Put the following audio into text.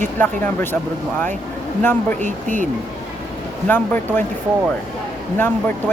Lucky numbers abroad mo ay number 18, number 24, number